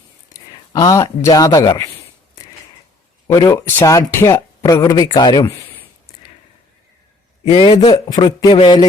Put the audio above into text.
ആ ജാതകർ ഒരു ശാഠ്യ പ്രകൃതിക്കാരും ഏത് ഭൃത്യവേല.